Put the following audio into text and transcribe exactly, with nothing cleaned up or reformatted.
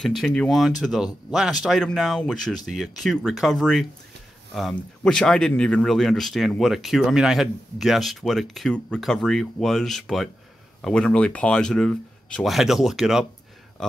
Continue on to the last item now, which is the acute recovery, um, which I didn't even really understand what acute, I mean, I had guessed what acute recovery was, but I wasn't really positive, so I had to look it up.